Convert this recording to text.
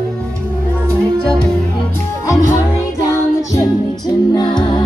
Santa baby, and hurry down the chimney tonight.